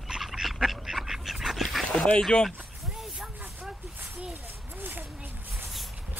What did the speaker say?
Куда идем? Мы идем напротив севера. Мы идем на юг.